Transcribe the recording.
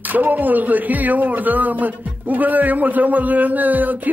Tavamızdaki yumurtamı, bu kadar yumurtamızı ne?